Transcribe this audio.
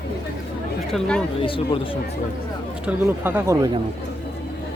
স্টলগুলো stall পরিদর্শন করছে ভাই। স্টলগুলো ফাঁকা করবে কেন?